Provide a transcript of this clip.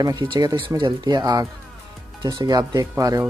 में खींचेगा तो इसमें जलती है आग, जैसे कि आप देख पा रहे हो।